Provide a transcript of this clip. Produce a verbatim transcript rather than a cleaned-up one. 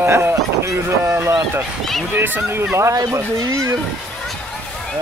Een uur uh, later. Je moet eerst een uur later. Nee, je moet hier.